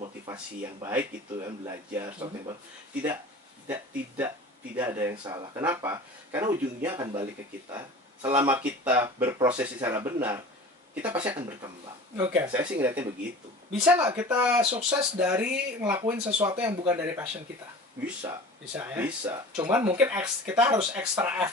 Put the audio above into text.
Motivasi yang baik gitu kan, belajar sesuatu yang baru, tidak ada yang salah. Kenapa? Karena ujungnya akan balik ke kita. Selama kita berproses secara benar, kita pasti akan berkembang. Saya sih ngeliatnya begitu. Bisa nggak kita sukses dari ngelakuin sesuatu yang bukan dari passion kita? Bisa. Bisa ya? Bisa. Cuman mungkin kita harus extra.